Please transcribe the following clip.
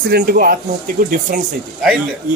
ಆಕ್ಸಿಡೆಂಟ್ಗೂ ಆತ್ಮಹತ್ಯೆಗೂ difference ಐತಿ. ಐತೆ. ಈ.